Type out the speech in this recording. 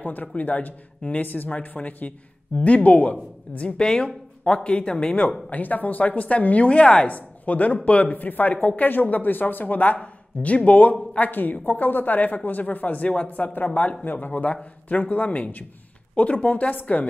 Com tranquilidade nesse smartphone aqui, de boa. Desempenho, ok também, meu. A gente tá falando só que custa R$ 1.000. Rodando PUBG, Free Fire, qualquer jogo da Play Store você rodar de boa aqui. Qualquer outra tarefa que você for fazer, WhatsApp, trabalho, meu, vai rodar tranquilamente. Outro ponto é as câmeras.